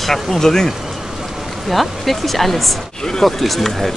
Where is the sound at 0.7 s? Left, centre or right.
Centre.